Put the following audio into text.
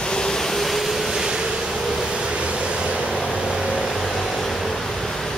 (no speech)